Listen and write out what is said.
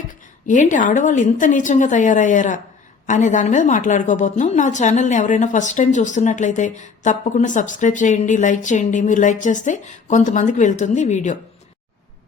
ఏంటి ఆడవాళ్ళు ఇంత నీచంగా తయారయ్యారా అనే దాని మీద మాట్లాడుకోబోతున్నాం. నా ఛానల్ని ఎవరైనా ఫస్ట్ టైం చూస్తున్నట్లయితే తప్పకుండా సబ్స్క్రైబ్ చేయండి, లైక్ చేయండి. మీరు లైక్ చేస్తే కొంతమందికి వెళ్తుంది వీడియో.